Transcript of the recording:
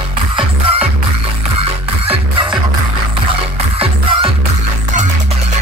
(no speech)